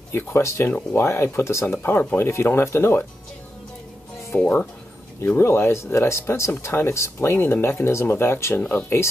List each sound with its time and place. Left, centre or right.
0.1 s speech: left
4.4 s speech: left
5.4 s speech: left
7.3 s speech: left
7.6 s speech: left